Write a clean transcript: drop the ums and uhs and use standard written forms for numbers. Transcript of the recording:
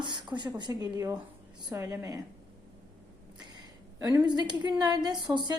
Koşa koşa geliyor söylemeye. Önümüzdeki günlerde sosyal